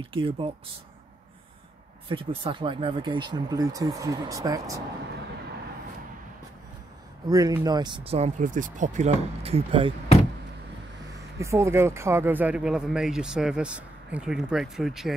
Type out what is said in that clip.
Gearbox, fitted with satellite navigation and Bluetooth, as you'd expect. A really nice example of this popular coupe. Before the car goes out, it will have a major service, including brake fluid change.